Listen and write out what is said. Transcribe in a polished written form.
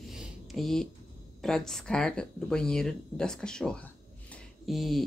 E pra descarga do banheiro das cachorras. E